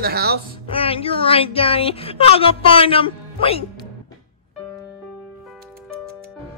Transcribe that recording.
The house? You're right, Daddy. I'll go find him. Wait.